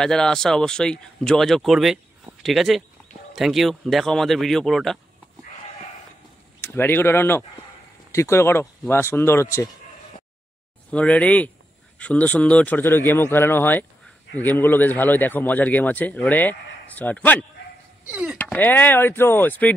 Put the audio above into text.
যারা আসা অবশ্যই যোগাযোগ করবে, ঠিক আছে? Thank you. দেখো আমাদের ভিডিও পুরোটা। ভেরি গুড অরণ্য, ঠিক করে করো, বা সুন্দর হচ্ছে। রেডি? সুন্দর সুন্দর ছোটো ছোটো গেমও খেলানো হয়, গেমগুলো বেশ ভালোই। দেখো মজার গেম আছে। Ready, start, one. এ অরিত্র স্পিড।